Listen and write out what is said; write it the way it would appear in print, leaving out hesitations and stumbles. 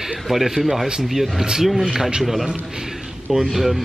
Weil der Film ja heißen wird Beziehungen, kein schöner Land. Und